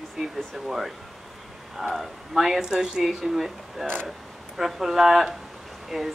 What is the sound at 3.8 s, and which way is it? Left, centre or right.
Speech, centre.